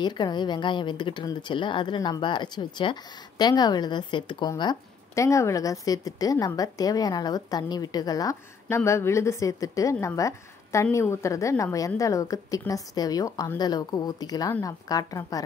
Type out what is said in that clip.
ஏற்கனவே வெங்காயம் வெந்துக்கிட்டு இருந்துச்சுல்ல, அதில் நம்ம அரைச்சி வச்ச தேங்காய் விழுதை சேர்த்துக்கோங்க. தேங்காய் விழுதை சேர்த்துட்டு நம்ம தேவையான அளவு தண்ணி விட்டுக்கலாம். நம்ம விழுது சேர்த்துட்டு நம்ம தண்ணி ஊற்றுறது நம்ம எந்த அளவுக்கு திக்னஸ் தேவையோ அந்த அளவுக்கு ஊற்றிக்கலாம். நான் காட்டுறேன் பாருங்கள்.